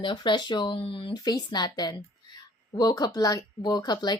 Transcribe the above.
Fresh yung face natin. Woke up like